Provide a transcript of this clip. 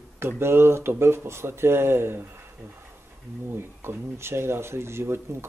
To byl v podstatě můj koníček, dá se říct životní.